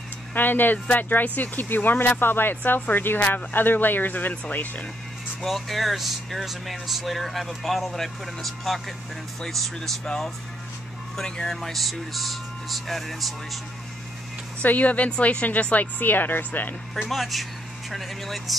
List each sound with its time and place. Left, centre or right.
0.3 s speech: left
3.2 s speech: left
3.5 s speech: left
5.4 s speech: centre
14.6 s speech: left
17.0 s speech: centre